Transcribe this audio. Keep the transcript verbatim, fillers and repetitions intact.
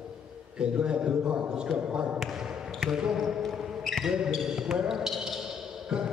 Okay, go ahead, do it hard. Let's go, hard. Circle. Good, here's a square. Cut.